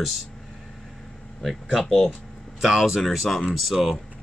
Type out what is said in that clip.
Like a couple thousand or something. So.